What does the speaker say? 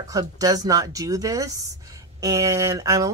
Club does not do this, and I'm a